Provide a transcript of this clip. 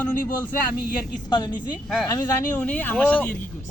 উনি বলছে আমি ইয়ার্কি ছলে নিছি, আমি জানি উনি আমার সাথে ইয়ার্কি করছে।